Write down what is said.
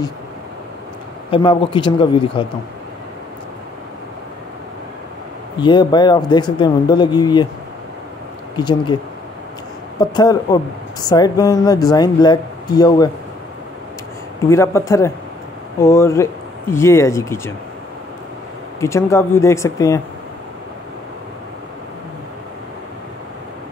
अब मैं आपको किचन का व्यू दिखाता हूँ। ये बाहर आप देख सकते हैं विंडो लगी हुई है किचन के, पत्थर और साइड में उन्होंने डिज़ाइन ब्लैक किया हुआ है, टवीरा पत्थर है। और ये है जी किचन, किचन का व्यू देख सकते हैं।